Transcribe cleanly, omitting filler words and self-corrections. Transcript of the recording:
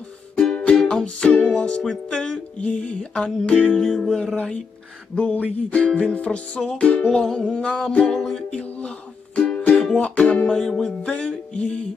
I'm so lost without ye. I knew you were right, believing for so long. I'm all out of love. What am I without ye?